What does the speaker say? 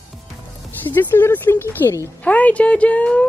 She's just a little slinky kitty. Hi, Jojo.